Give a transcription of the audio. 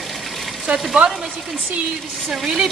So at the bottom, as you can see, this is a really